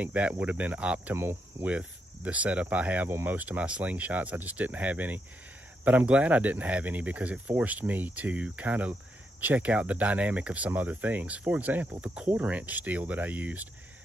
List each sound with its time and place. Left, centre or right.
0.0 s cricket: centre
9.4 s speech: centre